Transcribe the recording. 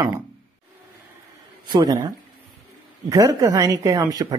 ആണ്. സൂചന: ഘർ കഹാനി കെ അംശ.